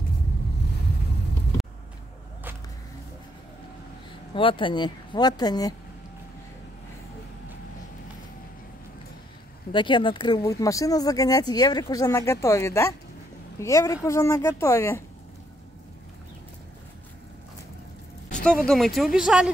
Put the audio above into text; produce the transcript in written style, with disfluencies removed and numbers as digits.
Вот они, вот они. Дакен открыл, будет машину загонять. Еврик уже наготове, да? Еврик уже наготове. Что вы думаете, убежали?